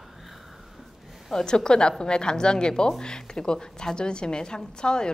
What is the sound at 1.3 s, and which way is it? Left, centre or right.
A woman's voice, left.